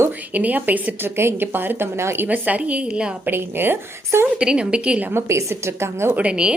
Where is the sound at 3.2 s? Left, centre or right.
Right.